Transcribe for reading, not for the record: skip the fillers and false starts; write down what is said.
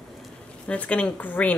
And it's getting green.